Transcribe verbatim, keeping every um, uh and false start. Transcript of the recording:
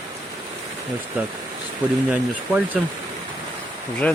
Ось так. З порівнянню з пальцем вже.